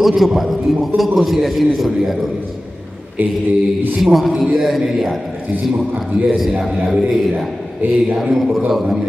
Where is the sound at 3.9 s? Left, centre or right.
Centre.